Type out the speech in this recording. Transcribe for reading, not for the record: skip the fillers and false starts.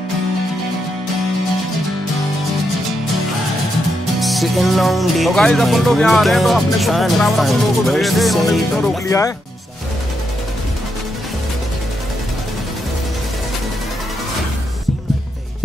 तो गाइस अपन लोग यहाँ आ रहे हैं तो अपने को सब्सक्राइबर अपन लोगों को मिल गए थे, इन्होंने बीच में रोक लिया है।